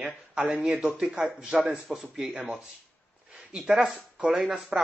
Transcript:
Ale nie dotyka w żaden sposób jej emocji. I teraz kolejna sprawa.